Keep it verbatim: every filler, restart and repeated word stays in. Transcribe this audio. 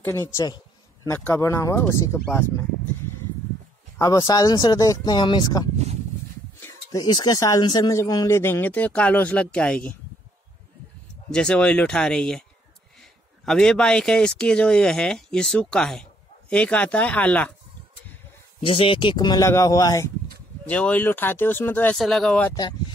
के नीचे नक्का बना हुआ उसी के पास में। अब साइलेंसर देखते हैं हम इसका। तो इसके साइलेंसर में जब उंगली देंगे तो ये कालोस लग के आएगी, जैसे ऑयल उठा रही है। अब ये बाइक है, इसकी जो ये है ये सूखा है। एक आता है आला, जैसे एक किक में लगा हुआ है, जो ऑयल उठाते हैं उसमें तो ऐसे लगा हुआ आता है।